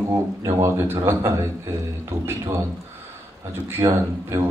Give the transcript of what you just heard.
한국 영화계 드라마에게도 필요한 아주 귀한 배우.